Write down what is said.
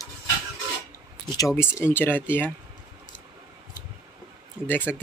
ये 24 इंच रहती है, देख सकते।